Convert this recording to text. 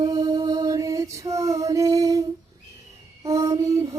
ছলে আমি।